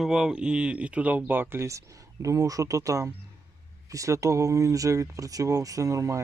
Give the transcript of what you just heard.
І туди в бак ліз. Думав, що то там. Після того він вже відпрацював, все нормально.